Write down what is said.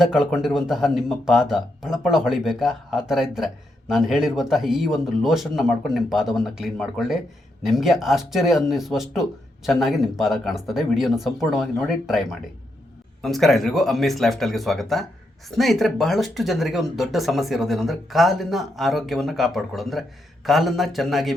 ಕಳ್ಕೊಂಡಿರುವಂತಹ ನಿಮ್ಮ ಪಾದ ಪಳಪಳ ಹೊಳಿಬೇಕಾ? ಆ ಥರ ಇದ್ದರೆ ನಾನು ಹೇಳಿರುವಂತಹ ಈ ಒಂದು ಲೋಷನ್ನ ಮಾಡ್ಕೊಂಡು ನಿಮ್ಮ ಪಾದವನ್ನು ಕ್ಲೀನ್ ಮಾಡ್ಕೊಳ್ಳಿ. ನಿಮಗೆ ಆಶ್ಚರ್ಯ ಅನ್ನಿಸುವಷ್ಟು ಚೆನ್ನಾಗಿ ನಿಮ್ಮ ಪಾದ ಕಾಣಿಸ್ತದೆ. ವಿಡಿಯೋನ ಸಂಪೂರ್ಣವಾಗಿ ನೋಡಿ, ಟ್ರೈ ಮಾಡಿ. ನಮಸ್ಕಾರ ಎಲ್ರಿಗೂ, ಅಮ್ಮೀಸ್ ಲೈಫ್ ಸ್ಟೈಲ್ಗೆ ಸ್ವಾಗತ. ಸ್ನೇಹಿತರೆ, ಬಹಳಷ್ಟು ಜನರಿಗೆ ಒಂದು ದೊಡ್ಡ ಸಮಸ್ಯೆ ಇರೋದೇನೆಂದರೆ ಕಾಲಿನ ಆರೋಗ್ಯವನ್ನು ಕಾಪಾಡ್ಕೊಳ್ಳೋದು. ಅಂದರೆ ಕಾಲನ್ನು ಚೆನ್ನಾಗಿ.